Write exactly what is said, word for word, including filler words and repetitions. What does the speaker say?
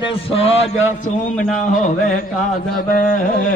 सौ जो सूम ना होवे काज़ब।